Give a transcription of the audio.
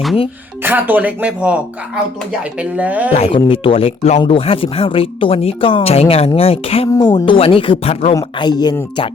ถ้าตัวเล็กไม่พอก็เอาตัวใหญ่ไปเลย หลายคนมีตัวเล็กลองดู 55 ลิตรตัวนี้ก่อน ใช้งานง่ายแค่หมุน ตัวนี้คือพัดลมไอเย็นจาก